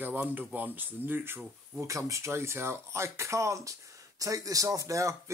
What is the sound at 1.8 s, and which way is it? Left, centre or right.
Speech, right.